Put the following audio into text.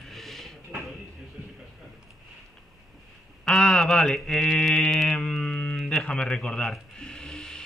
Ah, vale. Déjame recordar.